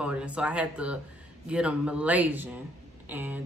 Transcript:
So I had to get them Malaysian, and